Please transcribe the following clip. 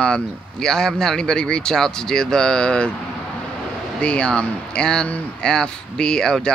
Yeah, I haven't had anybody reach out to do the NFBOW.